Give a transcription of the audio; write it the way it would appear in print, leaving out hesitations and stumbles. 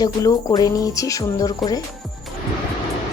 এগুলোও করে নিয়েছি সুন্দর করে।